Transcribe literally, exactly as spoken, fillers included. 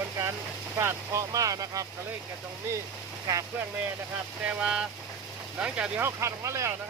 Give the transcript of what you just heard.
การฟาดเคาะมานะครับก็เลยกระจงมีกาบเครื่องแน่นะครับ แต่ว่า หลังจากที่เขาคัดออกมาแล้วนะ